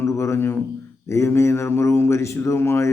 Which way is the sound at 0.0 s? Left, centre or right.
Left.